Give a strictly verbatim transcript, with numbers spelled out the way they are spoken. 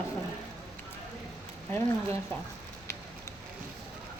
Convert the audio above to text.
Ayaw naman ko na siya.